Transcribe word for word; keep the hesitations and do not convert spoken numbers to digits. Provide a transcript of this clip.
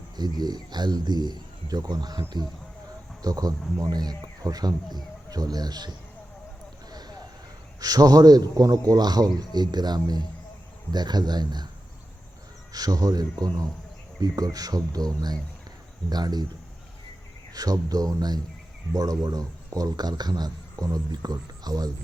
এই যে আইল দিয়ে যখন হাঁটি তখন মনে এক প্রশান্তি চলে আসে। শহরের কোনো কোলাহল এই গ্রামে দেখা যায় না, শহরের কোনো বিকট শব্দও নাই, গাড়ির শব্দও নাই, বড় বড় কলকারখানার কোনো বিকট আওয়াজ।